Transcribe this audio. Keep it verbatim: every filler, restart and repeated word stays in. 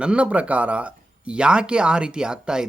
ನನ್ನ ಪ್ರಕಾರ ಯಾಕೆ ಆ ರೀತಿ ಆಗ್ತಾ ಇದೆ?